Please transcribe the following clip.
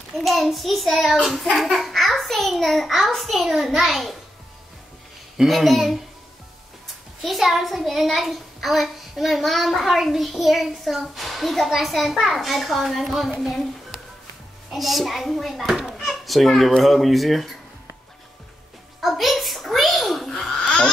And then she said I was staying the night. And then she said I'm sleeping, and I went, and my mom hugged me here, so because I said I called my mom, and then I went back home. So you gonna give her a hug when you see her? A big squeeze.